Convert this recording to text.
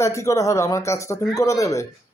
কি করে হবে? আমার কাজটা তুমি করে দেবে?